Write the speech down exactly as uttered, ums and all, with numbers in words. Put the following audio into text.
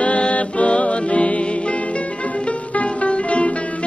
Πονεί.